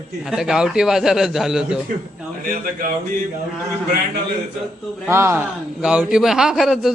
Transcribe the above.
आता गावठी बाजारच झालो तो. आणि आता गावठी ब्रँड आला त्याचा. हा, गावठी पण, हा खरंच.